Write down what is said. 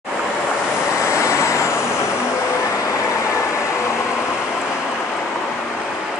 (no speech)